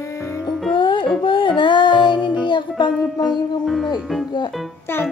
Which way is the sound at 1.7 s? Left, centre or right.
Left.